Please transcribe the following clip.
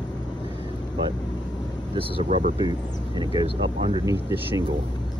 But this is a rubber boot and it goes up underneath this shingle.